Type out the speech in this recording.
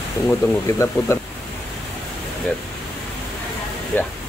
Tunggu, tunggu, kita putar. Lihat. Ya.